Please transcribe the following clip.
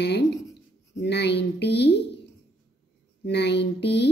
And 90, 90.